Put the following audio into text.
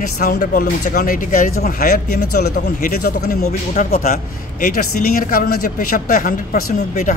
সাউন্ডের প্রবলেম হচ্ছে, কারণ এইটি গাড়ি যখন হায়ার পিএমে চলে তখন হেডে যতখানি মোবিল ওঠার কথা, এইটার সিলিংয়ের কারণে যে প্রেশারটা 100% উঠবে এটা।